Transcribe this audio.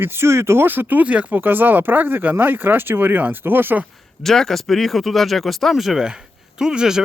Підсюю того, що тут, як показала практика, найкращий варіант. Того, що Джекас переїхав туди, Джекас там живе, тут вже живе.